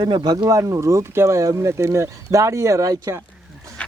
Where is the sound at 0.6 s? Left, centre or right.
Right.